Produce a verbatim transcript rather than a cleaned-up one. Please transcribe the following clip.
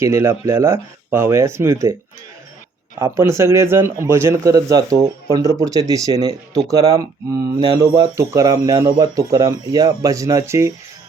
केलेलं आपल्याला पाहावयास मिळते. आपण सगळेजण भजन करत जातो पंढरपूरच्या दिशेने. तुकाराम ज्ञानोबा तुकाराम ज्ञानोबा तुकाराम या भजनाची.